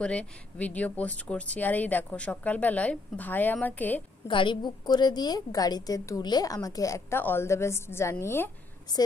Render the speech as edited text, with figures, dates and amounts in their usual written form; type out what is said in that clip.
করে video post করছি। আর এই দেখো, সকালবেলায় ভাই আমাকে গাড়ি বুক করে দিয়ে গাড়িতে তুলে আমাকে একটা all the best জানিয়ে সে।